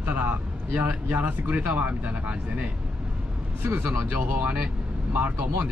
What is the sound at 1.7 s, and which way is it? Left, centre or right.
Speech, right.